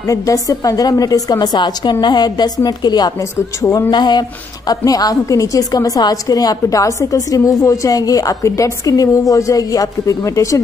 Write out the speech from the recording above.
आपने 10 से 15 मिनट इसका मसाज करना है। 10 मिनट के लिए आपने इसको छोड़ना है। अपने आंखों के नीचे इसका मसाज करें, आपके dark circles remove हो जाएंगे, आपकी dead skin remove हो जाएगी, आपकी पिगमेंटेशन।